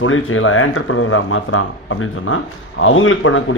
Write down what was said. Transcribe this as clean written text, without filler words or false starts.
தொழில் செய்யலாம், ஆண்டர்பிரினராக மாற்றுறான் அப்படின்னு சொன்னால் அவங்களுக்கு பண்ணக்கூடிய.